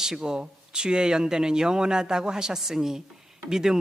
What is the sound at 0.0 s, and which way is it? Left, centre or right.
A woman's voice, centre.